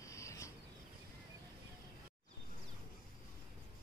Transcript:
(no speech)